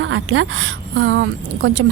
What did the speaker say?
అట్లా కొంచెం.